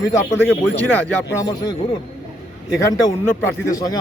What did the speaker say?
আমি তো আপনাদেরকে বলছি না যে আপনারা আমার সঙ্গে ঘুরুন, এখানটা অন্য প্রার্থীদের সঙ্গে।